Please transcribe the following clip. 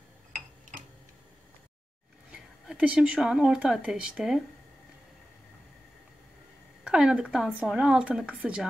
Ateşim şu an orta ateşte. Kaynadıktan sonra altını kısacağım.